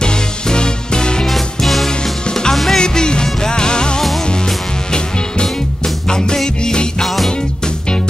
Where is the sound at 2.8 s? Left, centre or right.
Left.